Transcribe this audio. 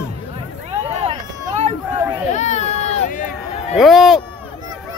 Go!